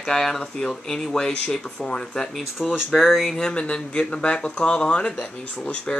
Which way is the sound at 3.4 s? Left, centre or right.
Left.